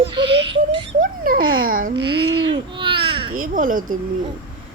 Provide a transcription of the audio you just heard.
না। কি বলো তুমি?